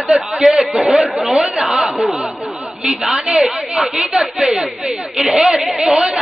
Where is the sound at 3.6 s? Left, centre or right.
Centre.